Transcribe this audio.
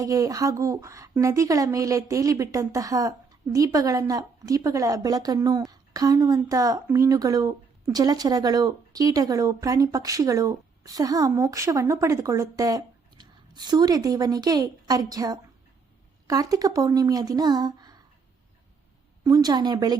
ಹಾಗೂ ನದಿಗಳ ಮೇಲೆ ತೇಲಿಬಿಟ್ಟಂತಹ ದೀಪಗಳ ಬೆಳಕನ್ನು ಕಾಣುವಂಥ ಮೀನುಗಳು, ಜಲಚರಗಳು, ಕೀಟಗಳು, ಪ್ರಾಣಿ ಪಕ್ಷಿಗಳು ಸಹ ಮೋಕ್ಷವನ್ನು ಪಡೆದುಕೊಳ್ಳುತ್ತೆ. ಸೂರ್ಯದೇವನಿಗೆ ಅರ್ಘ್ಯ. ಕಾರ್ತಿಕ ಪೌರ್ಣಿಮೆಯ ದಿನ ಮುಂಜಾನೆ ಬೆಳಗ್ಗೆ.